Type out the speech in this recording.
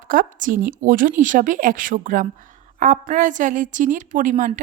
Cup চিনি, ওজন হিসাবে 100 গ্রাম। আপনারা চাইলে চিনির পরিমাণটা